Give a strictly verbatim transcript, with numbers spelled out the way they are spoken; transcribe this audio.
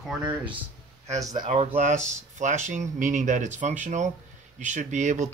Corner is has the hourglass flashing, meaning that it's functional. You should be able